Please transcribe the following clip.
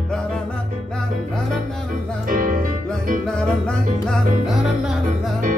La la la la la la la la la la la la la la la la.